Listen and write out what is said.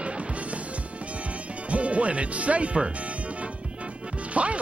When it's safer. Finally.